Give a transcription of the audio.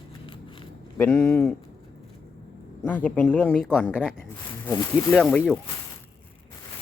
เป็น น่าจะเป็นเรื่องนี้ก่อนก็ได้ ผมคิดเรื่องไว้อยู่